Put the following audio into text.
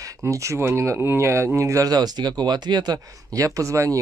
Ничего не дождалась никакого ответа. Я позвонил.